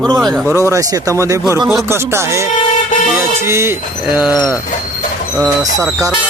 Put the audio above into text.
बरोबर आहे का? बरोबर आहे. शेतामध्ये भरपूर कष्ट आहे याची सरकारला.